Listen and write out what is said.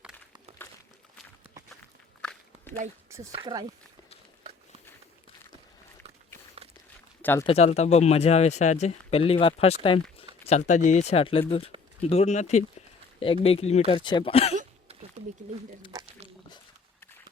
Like, subscribe. ચાલતા ચાલતા બહુ મજા આવે છે. આજે પહેલી વાર, ફર્સ્ટ ટાઈમ ચાલતા જઈએ છીએ આટલે દૂર. દૂર નથી, 1-2 કિલોમીટર છે પણ. 1-2 કિલોમીટર.